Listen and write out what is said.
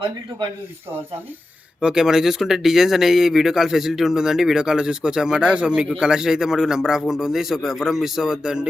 Bundle to bundle తీసుకోవాలి స్వామి. Okay, మనకి చూసుకుంటే డిజైన్స్ అనేవి video call facility ఉంటుందండి. వీడియో కాల్లో చూసుకోవచ్చు అనమాట. సో మీకు కలెక్షన్ అయితే మనకు నెంబర్ ఆఫ్ ఉంటుంది. సో ఎవరు మిస్ అవ్వద్దండి.